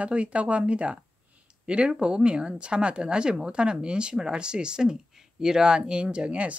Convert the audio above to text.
자도 있다고 합니다. 이를 보면 차마 떠나지 못하는 민심을 알 수 있으니 이러한 인정에.